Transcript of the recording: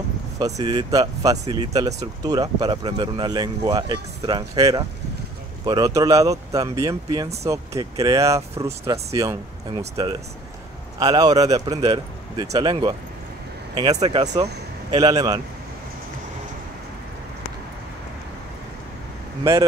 Facilita la estructura para aprender una lengua extranjera. Por otro lado, también pienso que crea frustración en ustedes a la hora de aprender dicha lengua. En este caso, el alemán. Me